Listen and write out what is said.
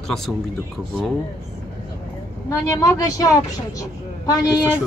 Trasą widokową. No nie mogę się oprzeć. Panie Jezu.